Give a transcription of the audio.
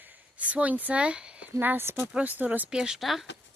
Słońce nas po prostu rozpieszcza.